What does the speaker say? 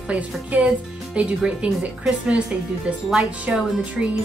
Place for kids. They do great things at Christmas. They do this light show in the trees.